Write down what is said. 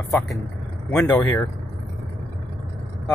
Fucking window here.